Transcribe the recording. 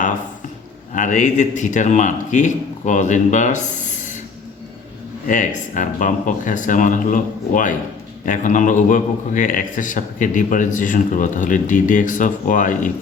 Half, আর এই যে থিটার মান কি? Cos inverse x, আর বাম পক্ষে আছে আমার হলো ওয়াই। এখন আমরা উভয় পক্ষকে এক্সের সাপেক্ষে ডিফারেন্সিয়েশন করবো। তাহলে ddx of Y.